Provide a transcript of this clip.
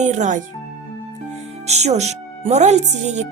Рай. Що ж, мораль цієї